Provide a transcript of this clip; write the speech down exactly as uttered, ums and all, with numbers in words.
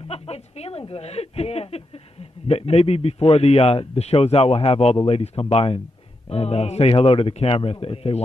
It's feeling good. Yeah. Maybe before the uh, the show's out, we'll have all the ladies come by and, and uh, say hello to the camera if, if they want.